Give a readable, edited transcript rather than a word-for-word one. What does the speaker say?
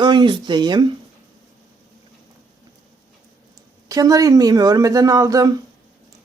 Ön yüzdeyim. Kenar ilmeğimi örmeden aldım.